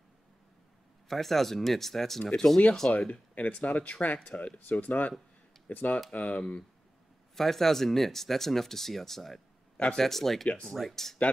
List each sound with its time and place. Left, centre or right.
1.0 s speech: centre
3.1 s speech: left
6.1 s speech: left
7.3 s speech: centre